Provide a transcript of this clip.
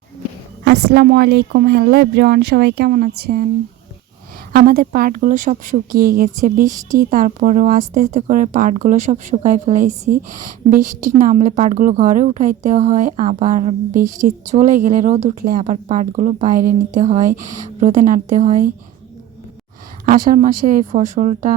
আসসালামু আলাইকুম, hello everyone, সবাই কেমন আছেন? আমাদের পাটগুলো সব শুকিয়ে গেছে বৃষ্টি, তারপরেও আস্তে আস্তে করে পাটগুলো সব শুকায় ফেলাইছি। বৃষ্টি নামলে পাটগুলো ঘরে উঠাইতে হয়, আবার বৃষ্টি চলে গেলে রোদ উঠলে আবার পাটগুলো বাইরে নিতে হয়, রোদে নাড়তে হয়। আষাঢ় মাসের এই ফসলটা।